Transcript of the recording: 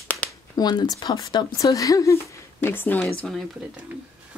One that's puffed up so it makes noise when I put it down.